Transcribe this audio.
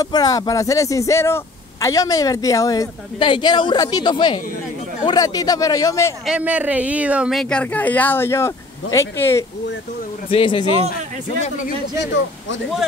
Para serles sincero, yo me divertía hoy. Ni siquiera un ratito fue. Un ratito, pero yo me he reído, me he carcajado yo. Es que hubo de todo, un ratito. Sí. Yo me afligí un poquito.